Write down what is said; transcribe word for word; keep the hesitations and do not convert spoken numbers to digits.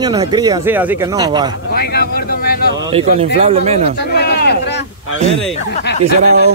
No se crían, sí, así que no va. Oiga, gordo menos. Y con inflable menos. A ver, eh. Quisiera.